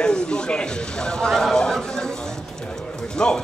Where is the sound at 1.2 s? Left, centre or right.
Centre.